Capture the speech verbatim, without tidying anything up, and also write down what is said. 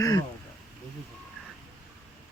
বেশি ছোট।